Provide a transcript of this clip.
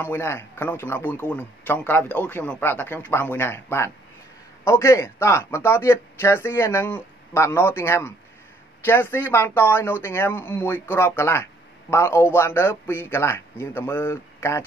មួយណាក្នុងចំណោម4គូនឹងចុងក្រោយវីដេអូខ្ញុំនឹងប្រាប់ថាខ្ញុំច្បាស់មួយណាបាទ។ OK តោះបន្តទៀត Chelsea និងបាទ Nottingham។ Chelsea បានតឲ្យ Nottingham មួយគ្រាប់កន្លះ បាល់ over under 2កន្លះ។ យើងទៅមើលការ